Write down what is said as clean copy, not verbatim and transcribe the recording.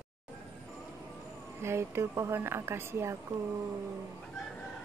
Lah itu pohon akasiaku.